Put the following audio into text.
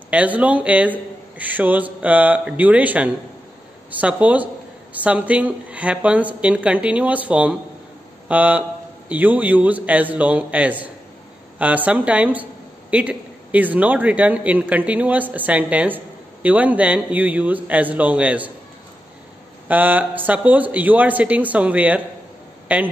As long as shows duration. Suppose something happens in continuous form, you use as long as. Sometimes it is not written in continuous sentence, even then you use as long as. Suppose you are sitting somewhere and